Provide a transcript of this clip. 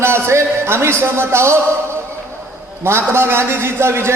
असेल, आम्ही सहमत आहोत. महात्मा गांधीजीचा विजय.